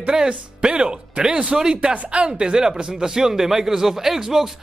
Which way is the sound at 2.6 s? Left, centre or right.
Centre.